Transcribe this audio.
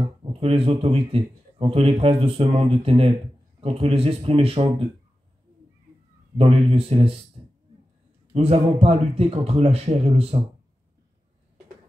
Contre les autorités, contre les princes de ce monde de ténèbres, contre les esprits méchants dans les lieux célestes. Nous n'avons pas à lutter contre la chair et le sang.